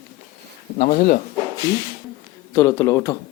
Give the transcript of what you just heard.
নামাজ হলো? তোলো তোলো, ওঠো।